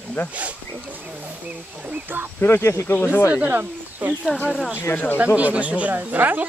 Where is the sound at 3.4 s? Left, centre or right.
Right.